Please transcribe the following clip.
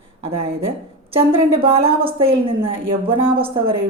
അതായത് ചന്ദ്രന്റെ ബാലാവസ്ഥയിൽ നിന്ന് യൗവനാവസ്ഥ വരെ.